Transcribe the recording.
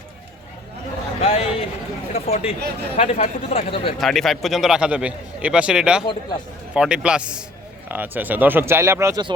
ভাই, এটা 40, 35 পর্যন্ত রাখা যাবে। 35 পর্যন্ত রাখা যাবে। এ পাশের এটা? 40 প্লাস। 40 প্লাস। আচ্ছা, দর্শক চাইলে আপনারা হচ্ছে।